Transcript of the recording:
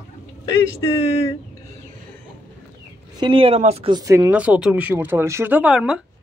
İşte. Seni yaramaz kız senin. Nasıl oturmuş yumurtaları. Şurada var mı?